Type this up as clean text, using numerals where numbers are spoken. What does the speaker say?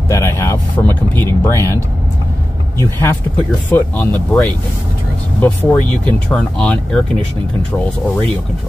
That I have from a competing brand, you have to put your foot on the brake before you can turn on air conditioning controls or radio controls.